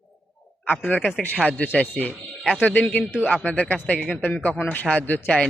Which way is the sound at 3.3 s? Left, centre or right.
Centre.